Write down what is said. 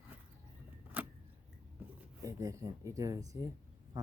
এই দেখেন, এটা হচ্ছে।